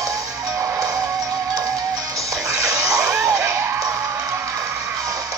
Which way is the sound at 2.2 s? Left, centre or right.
Right.